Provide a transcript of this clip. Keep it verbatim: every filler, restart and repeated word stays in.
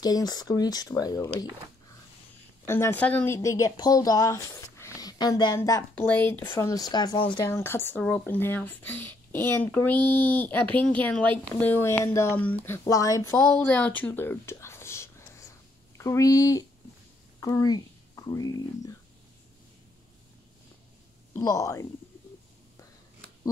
Getting screeched right over here. And then suddenly they get pulled off, and then that blade from the sky falls down and cuts the rope in half. And green, uh, pink and light blue and um, lime fall down to their deaths. Green, green, green, lime.